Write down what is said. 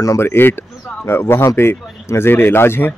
Number 8 वहाँ पे ज़ेर इलाज हैं।